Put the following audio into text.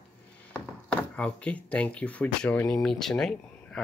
Okay, thank you for joining me tonight.